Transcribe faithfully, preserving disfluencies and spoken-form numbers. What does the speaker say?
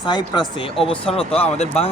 সাইপ্রাসে অবস্থানরত আমাদের বাংলা।